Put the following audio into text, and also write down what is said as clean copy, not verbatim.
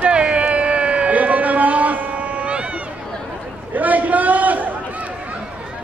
ありがとうございます。では行きます。